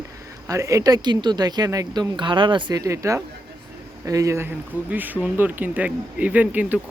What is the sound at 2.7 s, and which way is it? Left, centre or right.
Speech, right.